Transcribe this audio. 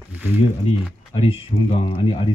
འབྲེལ་ཡོད་ཨ་ནི་ཨ་རིའི་གཞུང་དང་ཨ་ནི་ཨ་རི།